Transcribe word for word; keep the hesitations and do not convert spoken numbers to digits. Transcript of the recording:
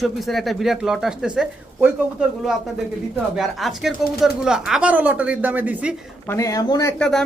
পিসের একটা বিরাট লট আসতেছে, ওই কবুতরগুলো আপনাদেরকে দিতে হবে। আর আজকের কবুতরগুলো আবারও লটারির দামে দিছি, মানে এমন একটা দাম।